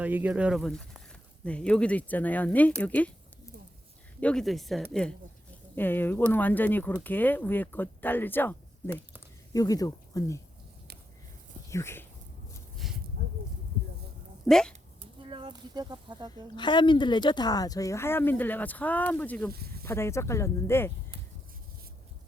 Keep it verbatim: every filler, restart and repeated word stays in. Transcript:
이게 여러분. 네, 여기도 있잖아요, 언니. 여기? 여기도 있어요. 예. 예, 예, 이거는 완전히 그렇게 위에 거 딸리죠? 네. 여기도 언니. 여기. 네? 민들레가 미대가 바닥에. 하얀 민들레죠? 다 저희 하얀 민들레가 전부 지금 바닥에 쫙 깔렸는데.